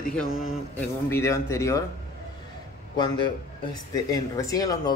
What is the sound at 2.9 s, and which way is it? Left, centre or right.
A man's voice, centre.